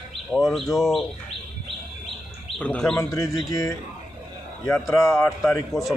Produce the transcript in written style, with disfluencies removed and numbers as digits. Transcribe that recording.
और जो मुख्यमंत्री जी की यात्रा 8 तारीख को।